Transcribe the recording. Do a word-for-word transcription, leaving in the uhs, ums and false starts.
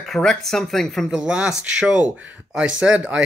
Correct something from the last show. I said I